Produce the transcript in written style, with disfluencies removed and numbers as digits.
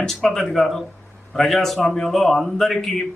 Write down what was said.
మంచి పద్ధతి కాదు. ప్రజాస్వామ్యంలో అందరికీ.